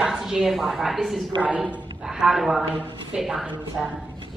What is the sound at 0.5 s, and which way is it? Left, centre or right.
A woman's voice, centre.